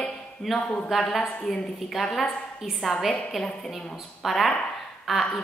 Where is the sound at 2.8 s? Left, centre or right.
Centre.